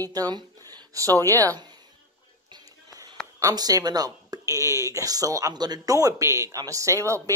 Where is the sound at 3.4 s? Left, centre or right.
Right.